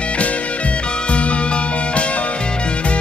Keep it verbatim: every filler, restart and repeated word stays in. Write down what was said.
(no speech)